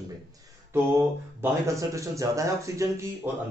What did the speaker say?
में। तो बाहर कंसंट्रेशन ज्यादा है ऑक्सीजन की और।